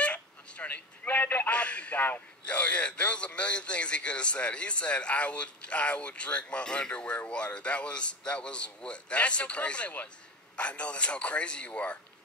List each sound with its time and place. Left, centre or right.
0.0 s a sound: left
1.0 s speech: left
1.5 s a man's voice: left